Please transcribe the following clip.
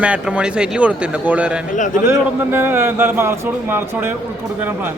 Matrimony സൈറ്റിൽ കൊടുത്തിട്ടുണ്ട് call വരാൻ. അത് ഉടൻ തന്നെ എന്തായാലും മാർച്ചോടെ കൊടുക്കാനാണ് പ്ലാൻ.